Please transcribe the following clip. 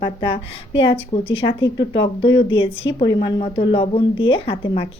পাতা, পেঁয়াজ কুচি, সাথে একটু টক দইও দিয়েছি, পরিমাণ মতো লবণ দিয়ে হাতে মাখিয়ে।